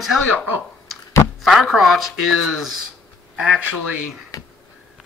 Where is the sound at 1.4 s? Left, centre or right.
Centre.